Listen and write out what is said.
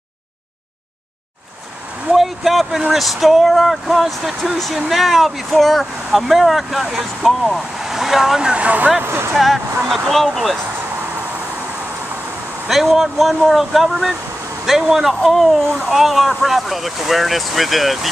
Wake up and restore our Constitution now before America is gone. We are under direct attack from the globalists. They want one world government. They want to own all our property. Public awareness with the